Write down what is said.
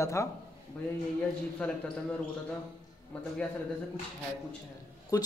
था? भैया यही अजीब सा लगता था, मैं रोता था, मतलब कि ऐसा लगता था कुछ है, कुछ है। कुछ।